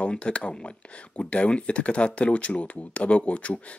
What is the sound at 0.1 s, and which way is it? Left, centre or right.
Speech, left.